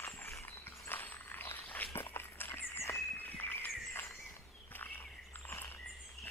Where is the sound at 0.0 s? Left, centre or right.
Left.